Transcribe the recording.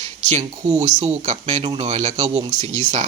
เคียงคู่สู้กับแม่นกน้อย แล้วก็วงเสียงอีสาน